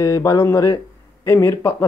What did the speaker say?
Balonları Emir patlat.